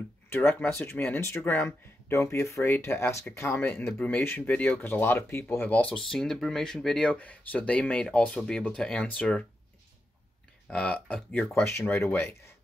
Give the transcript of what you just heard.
Direct message me on Instagram. Don't be afraid to ask a comment in the brewmation video, because a lot of people have also seen the brewmation video, so they may also be able to answer your question right away.